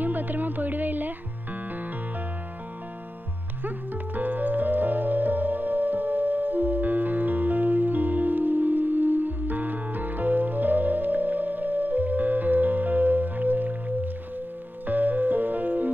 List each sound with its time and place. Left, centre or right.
0.0 s music: right
3.6 s music: right